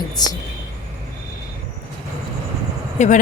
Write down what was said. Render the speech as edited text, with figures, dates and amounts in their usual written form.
লাগছে। এবার।